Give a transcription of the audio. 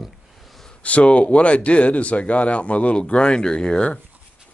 So what I did is I got out my little grinder here.